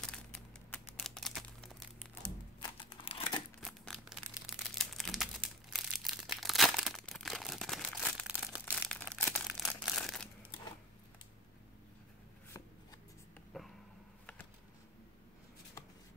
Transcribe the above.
(no speech)